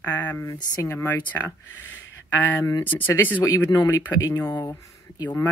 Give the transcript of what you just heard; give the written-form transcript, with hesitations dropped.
Singer motor. So this is what you would normally put in your